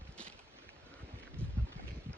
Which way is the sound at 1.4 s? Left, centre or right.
Centre.